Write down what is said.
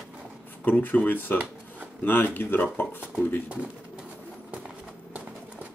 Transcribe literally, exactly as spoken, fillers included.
вкручивается на гидропаковскую резьбу.